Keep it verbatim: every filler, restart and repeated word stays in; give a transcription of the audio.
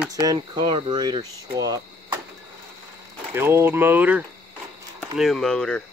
ten carburetor swap. The old motor, new motor.